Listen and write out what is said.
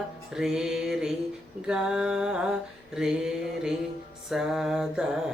రే రే గా రే రే saw the.